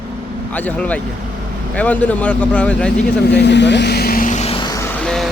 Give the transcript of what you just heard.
આજે હલવાઈ ગયા. કંઈ વાંધો નહીં, અમારા કપડાં હવે ડ્રાય થઈ ગયા છે, અમે જાય છે ઘરે. અને.